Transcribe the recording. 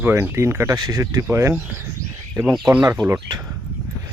Point, 3 কাঠা 66 point এবং corner plot.